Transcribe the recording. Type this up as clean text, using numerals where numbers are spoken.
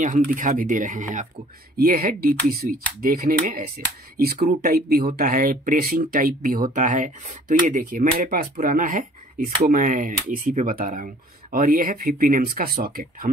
हम दिखा भी दे रहे हैं आपको। ये है डीपी स्विच, देखने में ऐसे स्क्रू टाइप भी होता है, प्रेसिंग टाइप भी होता है। तो ये देखिए मेरे पास पुराना है, इसको मैं इसी पे बता रहा हूँ। और ये है 15 एम्स का सॉकेट। हम।